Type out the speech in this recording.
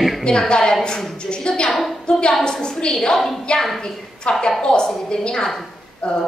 Per andare al rifugio, ci dobbiamo usufruire o di impianti fatti apposta in determinati